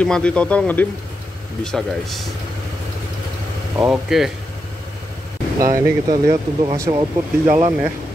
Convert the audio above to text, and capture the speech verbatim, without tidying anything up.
Mati total ngedim bisa guys. Oke. Nah, ini kita lihat untuk hasil output di jalan ya.